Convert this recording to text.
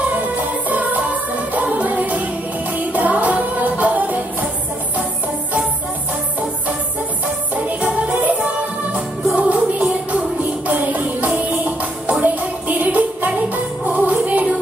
கோபியர் குளிக்கையிலே உடைகள் திருடி களைத்து போய்விடும்.